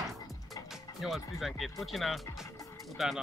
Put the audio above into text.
8-12 kocsinál, utána.